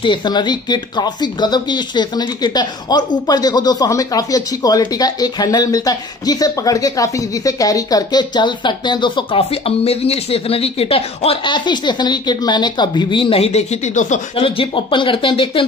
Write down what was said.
Stationery kit, काफी गजब की स्टेशनरी किट है। और ऊपर देखो दोस्तों हमें काफी अच्छी क्वालिटी का एक हैंडल मिलता है जिसे पकड़ के काफी इजी से कैरी करके चल सकते हैं दोस्तों। काफी amazing stationery kit है और ऐसी स्टेशनरी किट मैंने कभी भी नहीं देखी थी दोस्तों। चलो जिप ओपन करते हैं, देखते हैं।